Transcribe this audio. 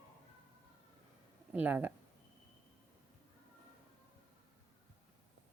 ఇలాగా.